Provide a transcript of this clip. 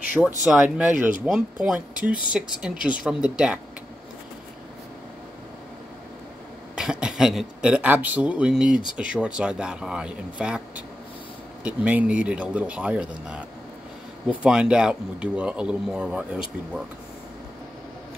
Short side measures 1.26 inches from the deck. And it absolutely needs a short side that high. In fact, it may need it a little higher than that. We'll find out when we do a little more of our airspeed work.